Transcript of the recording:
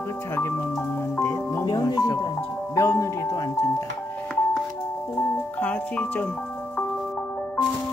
자기만 먹는데 너무 맛있어. 며느리도 안 줘. 며느리도 안 준다. 오, 가지전.